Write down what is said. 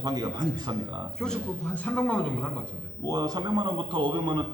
자판기가 많이 비쌉니다. 키오스크 한 300만 원 정도 한 것 같은데. 뭐 300만 원부터 500만 원.